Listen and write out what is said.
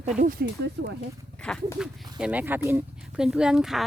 ไปดูสีสวย ค่ะ เห็นไหมคะพี่เพื่อนๆคะ